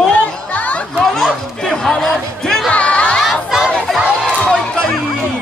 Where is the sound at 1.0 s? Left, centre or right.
Centre.